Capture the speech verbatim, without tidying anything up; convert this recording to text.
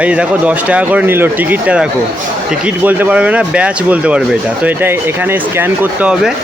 এই দেখো দশ টাকা করে নিল টিকিটটা। দেখো টিকিট বলতে পারবে না, ব্যাচ বলতে পারবে এটা। তো এটা এখানে স্ক্যান করতে হবে।